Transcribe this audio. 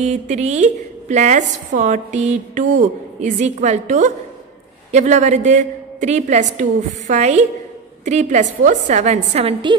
3 plus 42 is equal to எவ்வளோ வருது? 3 plus 2 5, 3 plus 4 7, 70.